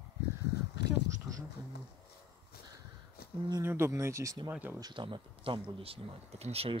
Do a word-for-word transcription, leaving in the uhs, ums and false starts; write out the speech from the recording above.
Хотя, может, уже пойду. Мне неудобно идти снимать, я лучше там, там буду снимать. Потому что